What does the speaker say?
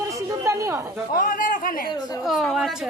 সিঁদুরদানি হয়। ওদের ওখানে। ও আচ্ছা।